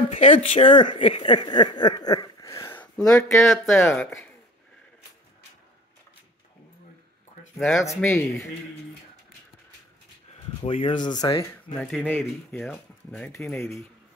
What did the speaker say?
Picture here. Look at that. That's me. What year does it say? 1980. Yep, 1980.